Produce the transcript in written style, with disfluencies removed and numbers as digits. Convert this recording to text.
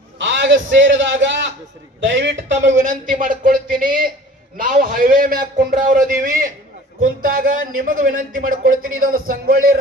ಆಗ ಸೇರಿದಾಗ ದಯವಿಟ್ಟು ತಮಗೆ ವಿನಂತಿ ಮಾಡ್ಕೊಳ್ತೀನಿ, ನಾವು ಹೈವೇ ಮ್ಯಾಗ ಕುಂಡ್ರವ್ರದೀವಿ. ಕುಂತಾಗ ನಿಮಗ ವಿನಂತಿ ಮಾಡ್ಕೊಳ್ತೀನಿ, ಇದೊಂದು ಸಂಗೊಳ್ಳಿ.